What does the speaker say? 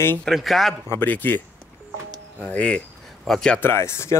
Hein? Trancado. Vamos abrir aqui. Aí. Ó, aqui atrás. Aqui